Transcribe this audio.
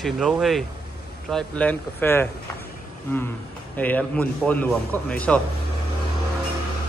Thin ro hei Tribe Land Cafe hei a hmun pawh nuam khawp mai saw.